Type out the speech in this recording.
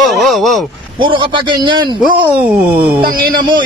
Wow. Puro ka pa ganyan. Wow. Tangina mo.